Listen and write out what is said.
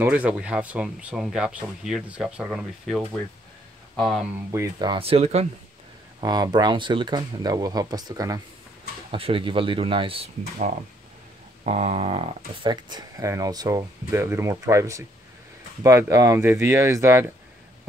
Notice that we have some gaps over here. These gaps are going to be filled with silicone, brown silicone, and that will help us to kind of actually give a little nice effect and also a little more privacy. But the idea is that